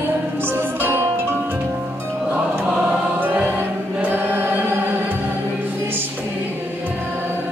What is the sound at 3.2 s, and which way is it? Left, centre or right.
Music, right.